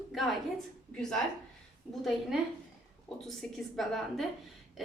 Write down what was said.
Gayet güzel. Bu da yine 38 bedende.